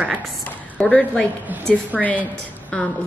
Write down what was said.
Ordered like different.